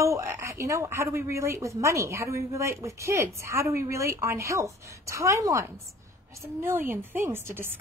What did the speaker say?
You know, how do we relate with money? How do we relate with kids? How do we relate on health? Timelines. There's a million things to discuss.